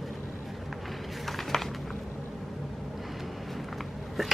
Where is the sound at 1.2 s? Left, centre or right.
Centre.